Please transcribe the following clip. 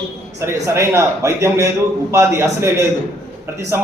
సరైన వైద్యం లేదు, ఉపాధి అసలే లేదు. ప్రతి.